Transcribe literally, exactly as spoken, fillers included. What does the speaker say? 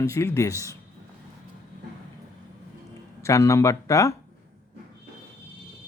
দেশ। চার নাম্বারটা।